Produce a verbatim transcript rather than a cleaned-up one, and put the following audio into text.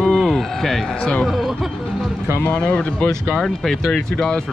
Ooh, okay, so come on over to Busch Gardens, pay thirty-two dollars for